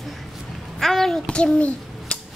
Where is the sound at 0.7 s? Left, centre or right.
Centre.